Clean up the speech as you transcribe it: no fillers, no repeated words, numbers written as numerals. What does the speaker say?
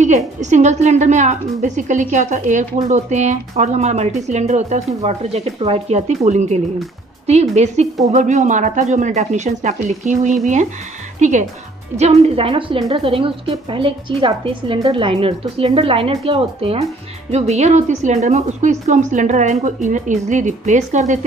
ठीक है, single cylinder में बेसिकली क्या होता है, एयर कूल्ड होते हैं, और जो हमारा मल्टी सिलेंडर होता है उसमें water jacket provide की जाती है कूलिंग के लिए। तो ये बेसिक ओवरव्यू हमारा था जो मैंने डेफिनेशन यहाँ पे लिखी हुई भी हैं। ठीक है, जब हम design of cylinder करेंगे उसके पहले एक चीज़ आती है सिलेंडर लाइनर। तो सिलेंडर लाइनर क्या होते हैं, जो वेयर होती है सिलेंडर में उसको इसको हम सिलेंडर लाइनर को ईजिली रिप्लेस कर देते।